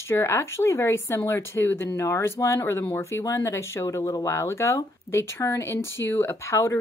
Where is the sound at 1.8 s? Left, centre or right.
Left.